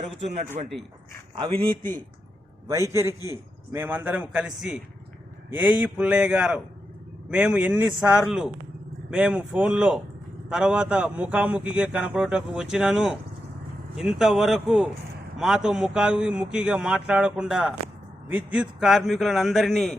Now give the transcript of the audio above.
జరుగుతున్నటువంటి అవినీతి వైఖరికి మేమందరం కలిసి ఏఈ పుల్లయ్య గారు మేము ఎన్నిసార్లు మేము ఫోన్లో తర్వాత ముఖాముఖిగా కనపడటకు వచ్చినాను, ఇంతవరకు మాతో ముఖాముఖిగా మాట్లాడకుండా విద్యుత్ కార్మికులందరినీ.